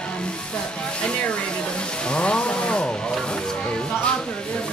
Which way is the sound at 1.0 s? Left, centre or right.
Left.